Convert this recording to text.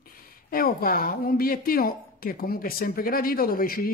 Ecco qua, un bigliettino che comunque è sempre gradito, dove ci